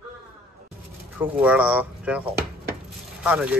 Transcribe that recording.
出锅了啊，真好，看着就。